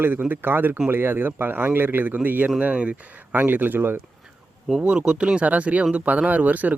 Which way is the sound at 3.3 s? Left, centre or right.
Right.